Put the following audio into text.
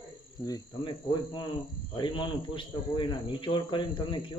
જી. તમે કોઈ પણ હરિમાનું પુસ્તક હોય એના નિચોડ કરીને તમે કહો.